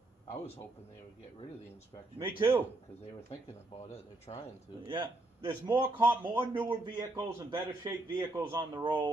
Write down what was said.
I was hoping they would get rid of the inspection. Me too. Because they were thinking about it. They're trying to. Yeah. There's more newer vehicles and better shaped vehicles on the road.